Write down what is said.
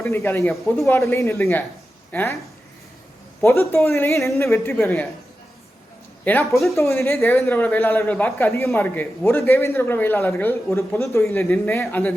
நிற்காதீங்க, பொது வார்டுலையும் நில்லுங்க, பொது தொகுதியிலையும் நின்று வெற்றி பெறுங்க. ஏன்னா பொது தொகுதியிலே தேவேந்திர குல வேளாளர்கள் வாக்கு அதிகமாக இருக்குது. ஒரு தேவேந்திர குல வேளாளர்கள் ஒரு பொது தொகுதியில் நின்று அந்த